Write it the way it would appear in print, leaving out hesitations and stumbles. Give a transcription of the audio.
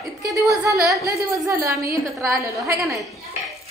इतके दिवस झालं, लय दिवस झालं आम्ही एकत्र आलेलो आहे का नाही?